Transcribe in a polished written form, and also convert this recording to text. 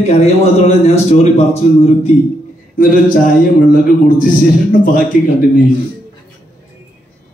കരയാൻ മാത്രമല്ല, ഞാൻ സ്റ്റോറി പറച്ചിൽ നിർത്തി. എന്നിട്ട് ചായയും വെള്ളമൊക്കെ കൊടുത്ത ശേഷം ബാക്കി കണ്ടിന്യൂ ചെയ്തു.